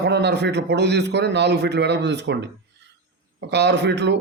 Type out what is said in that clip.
11.5 ఫీట్లు పొడవు తీసుకొని 4 ఫీట్లు వెడల్పు తీసుకోండి. ఒక 6 ఫీట్లు.